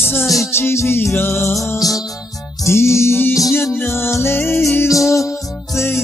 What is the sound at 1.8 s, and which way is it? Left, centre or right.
Music, left.